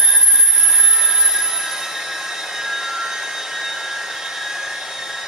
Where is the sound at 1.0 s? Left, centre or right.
Centre.